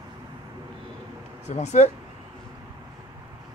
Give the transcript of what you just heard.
C'est lancé.